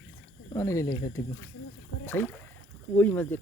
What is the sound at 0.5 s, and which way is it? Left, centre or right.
Speech, centre.